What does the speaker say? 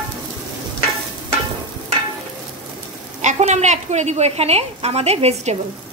এখন আমরা অ্যাড করে দিব এখানে আমাদের ভেজিটেবল।